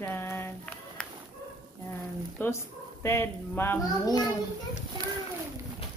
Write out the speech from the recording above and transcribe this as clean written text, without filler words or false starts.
Yan. Yan. Toasted mamul.